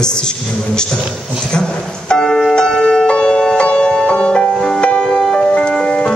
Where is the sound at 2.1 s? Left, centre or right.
Centre.